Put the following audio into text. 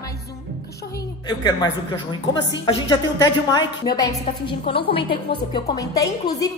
Mais um cachorrinho. Eu quero mais um cachorrinho. Como assim? A gente já tem o Ted e o Mike. Meu bem, você tá fingindo que eu não comentei com você, porque eu comentei, inclusive.